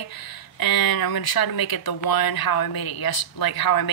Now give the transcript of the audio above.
And I'm gonna try to make it the one how I made it, yes, like how I made.